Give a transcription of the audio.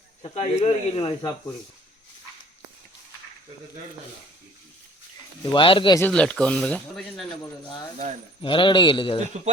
सकाळी इरर गेली माझी साफ करून. ते वायर कशीच लटकवणार का? घराकडे गेले त्याला.